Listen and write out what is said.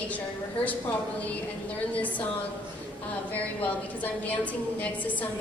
Make sure I rehearse properly and learn this song very well, because I'm dancing next to somebody.